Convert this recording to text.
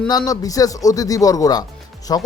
অন্যান্য বিশেষ অতিথিবর্গরা। সকল।